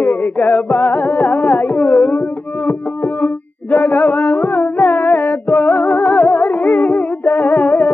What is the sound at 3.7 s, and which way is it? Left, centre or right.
Music, left.